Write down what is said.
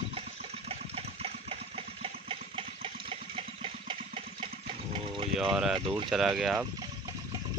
वो जा रहा है, दूर चला गया अब।